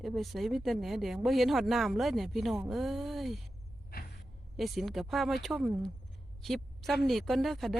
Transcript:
เดี๋ยวไปใส่มีแต่แหนแดงบ่เห็นหอดน้ำเลยเนี่ยพี่น้องเอ้ย ยายศิลป์กับพามาชม คลิปซ้ำนี่ก่อนเด้อค่ะเด้อ